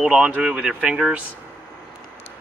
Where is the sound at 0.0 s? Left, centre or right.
Centre.